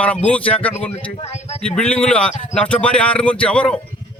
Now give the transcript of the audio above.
మన భూ సేకరణ గురించి, ఈ బిల్డింగులు నష్టపరిహారం గురించి ఎవరు?